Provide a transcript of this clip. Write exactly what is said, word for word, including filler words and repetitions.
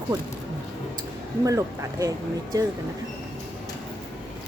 คน นี่มาหลบตากแอร์อยู่เมเจอร์กันนะคะ